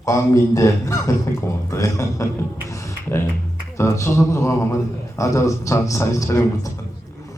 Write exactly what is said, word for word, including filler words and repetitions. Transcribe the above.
광민재 고맙다. 예. 자, 수상 소감 한번. 아, 자, 자, 사진 촬영부터.